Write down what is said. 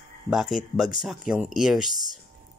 Bakit bagsak yung ears?